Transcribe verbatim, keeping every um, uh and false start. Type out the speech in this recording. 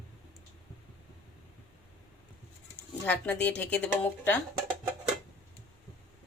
ঢাকনা দিয়ে ঢেকে দেবো মুখটা।